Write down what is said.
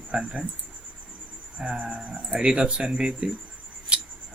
பண்ணுறேன். Edit option போய்த்து.